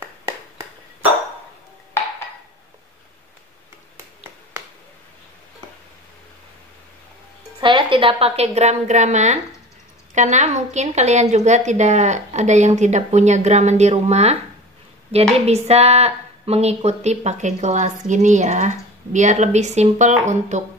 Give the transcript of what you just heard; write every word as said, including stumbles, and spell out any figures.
Saya tidak pakai gram-graman karena mungkin kalian juga tidak ada yang tidak punya graman di rumah. Jadi bisa mengikuti pakai gelas gini ya, biar lebih simpel untuk